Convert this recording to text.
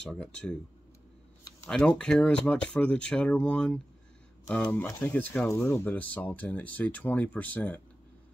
So I got two. I don't care as much for the cheddar one. I think it's got a little bit of salt in it. See, 20%.